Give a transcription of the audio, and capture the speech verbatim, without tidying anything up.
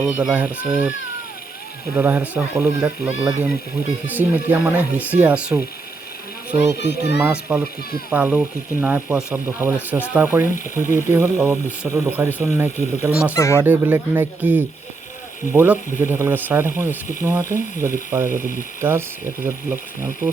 দাদাহঁত আছে, দাদাহঁত আছে, সকলোবিলাক লগ লাগি আমি পুখুৰীটো সিঁচিম এতিয়া, মানে সিঁচি আছোঁ। চ' কি কি মাছ পালোঁ, কি কি পালোঁ, কি কি নাই পোৱা, চব দেখাবলৈ চেষ্টা কৰিম। পুখুৰীটো এইটোৱে হ'ল, অলপ দৃশ্যটো দেখুৱাই দিছোঁ নে কি, লোকেল মাছৰ সোৱাদেই বেলেগ নে কি। ব'লক, ভিডিঅ'টো একেলগে চাই থাকোঁ স্কিপ নোহোৱাকৈ। যদি পাৰে যদি বিকাশ এ to Z blog চেনেলটো।